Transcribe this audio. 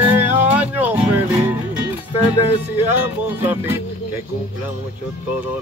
Año feliz te deseamos a ti, que cumpla mucho todo.